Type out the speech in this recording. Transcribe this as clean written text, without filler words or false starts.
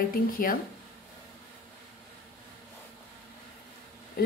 Writing here.